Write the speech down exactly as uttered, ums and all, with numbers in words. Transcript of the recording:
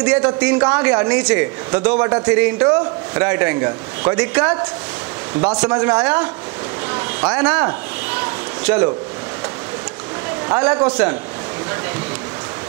दिए तो तीन कहाँ गया? नीचे, तो दो बटा three into right angle. कोई दिक्कत? बात समझ में आया? आया ना? चलो अगला क्वेश्चन।